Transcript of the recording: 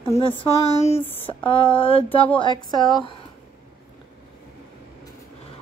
And this one's double XL.